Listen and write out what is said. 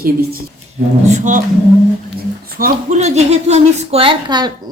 দিচ্ছি। সবগুলো যেহেতু আমি স্কোয়ার।